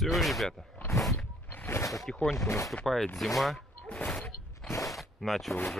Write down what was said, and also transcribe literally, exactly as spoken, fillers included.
Все, ребята, потихоньку наступает зима. Начал уже.